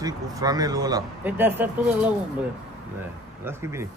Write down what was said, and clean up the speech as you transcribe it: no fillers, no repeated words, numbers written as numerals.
Cu flanelul ăla. Păi de asta la umbră. Da, las că e bine.